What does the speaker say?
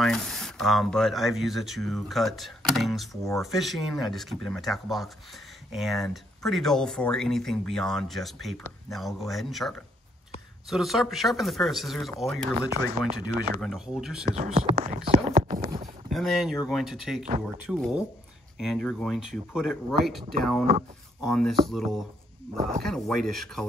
But I've used it to cut things for fishing. I just keep it in my tackle box, and pretty dull for anything beyond just paper. Now I'll go ahead and sharpen. So to sharpen the pair of scissors, all you're literally going to do is you're going to hold your scissors like so, and then you're going to take your tool and you're going to put it right down on this little kind of whitish color.